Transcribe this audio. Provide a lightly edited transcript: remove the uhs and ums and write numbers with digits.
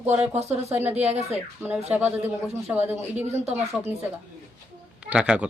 ঘরের খরচ টরচ না দিয়ে গেছে, মানে সেবা দেবো, বৈষম্য সেবা দেবো, এই ডিভিশন তো আমার সব নিচে গা। টাকা কত?